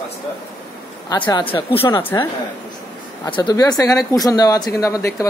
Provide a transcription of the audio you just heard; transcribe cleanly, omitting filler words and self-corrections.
আচ্ছা আচ্ছা, কুশন আছে। হ্যাঁ আচ্ছা, তো ভিউয়ার্স এখানে কুশন দেওয়া আছে কিন্তু আপনারা দেখতে।